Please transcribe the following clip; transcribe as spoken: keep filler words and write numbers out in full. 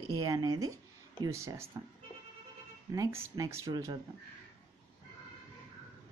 ఏ అనేది యూజ్ చేస్తాం. Next next rule చూద్దాం.